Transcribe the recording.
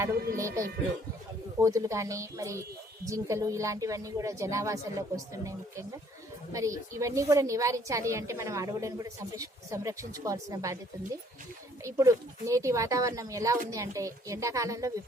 అడవులు లేక ఇప్పుడు కోతులు కానీ మరి జింకలు ఇలాంటివన్నీ కూడా జనావాసాల్లోకి వస్తున్నాయి ముఖ్యంగా. మరి ఇవన్నీ కూడా నివారించాలి అంటే మనం అడవులను కూడా సంరక్షించుకోవాల్సిన బాధ్యత ఉంది. ఇప్పుడు నేటి వాతావరణం ఎలా ఉంది అంటే ఎండాకాలంలో.